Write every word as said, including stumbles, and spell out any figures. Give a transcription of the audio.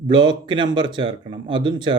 Block number ചേർക്കണം, അതും ചേർ.